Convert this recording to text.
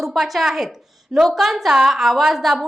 स्वरूपाच्या आहेत. लोकांचा आवाज दाबून.